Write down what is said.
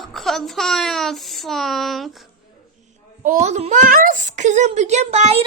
Kaza yapsak. Olmaz kızım, bugün bayram.